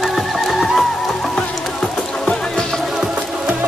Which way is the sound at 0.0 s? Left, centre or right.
Centre.